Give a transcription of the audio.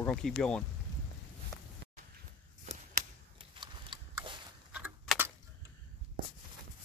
We're going to keep going.